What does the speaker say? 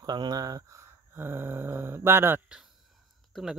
Khoảng 3 đợt, tức là.